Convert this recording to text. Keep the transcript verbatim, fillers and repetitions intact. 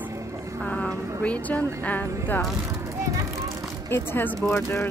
um, region, and uh, it has borders.